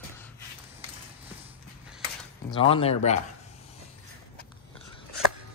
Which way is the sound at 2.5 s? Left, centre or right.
Centre.